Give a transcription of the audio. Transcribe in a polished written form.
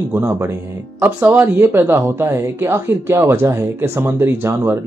गुना बड़े हैं। अब सवाल ये पैदा होता है कि आखिर क्या वजह है कि समंदरी जानवर